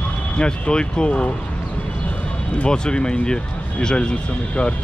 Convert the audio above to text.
Eto, toliko o vozovima Indije i željeznicama i karti.